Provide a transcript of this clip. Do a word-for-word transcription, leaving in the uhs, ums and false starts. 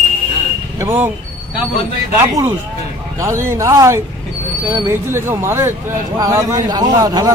এবং কাপুরুষ কাজী নাই, মেয়ে ছেলে কেউ মারে, সারাদিন রান্না ঢালা।